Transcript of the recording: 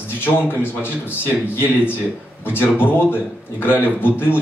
С девчонками, с мальчишками, всем ели эти бутерброды, играли в бутылочку.